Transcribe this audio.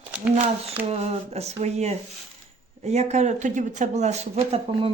У нас що своє. Я кажу, тоді це була субота, по-моєму.